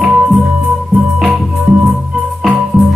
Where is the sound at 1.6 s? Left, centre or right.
Centre.